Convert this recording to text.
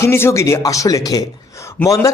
যোগিনী আসলে কে? মন্দা।